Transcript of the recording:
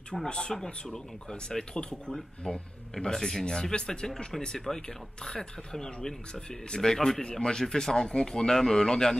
Tout le second solo, donc ça va être trop trop cool. Bon, et ben Voilà, c'est génial. Sylvestre Etienne que je connaissais pas et qui a l'air très très très bien joué, donc ça fait grave Eh ben, écoute, plaisir. Moi j'ai fait sa rencontre au NAM l'an dernier.